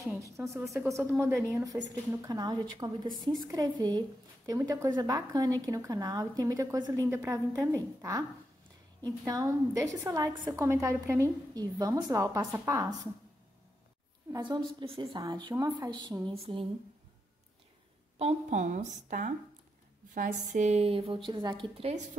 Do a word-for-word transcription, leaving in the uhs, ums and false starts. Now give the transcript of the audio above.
Gente, então se você gostou do modelinho e não foi inscrito no canal, já te convido a se inscrever. Tem muita coisa bacana aqui no canal e tem muita coisa linda pra vir também, tá? Então, deixa seu like, seu comentário pra mim e vamos lá ao passo a passo. Nós vamos precisar de uma faixinha slim, pompons, tá? Vai ser, vou utilizar aqui três